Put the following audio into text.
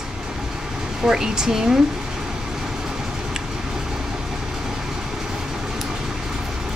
For eating.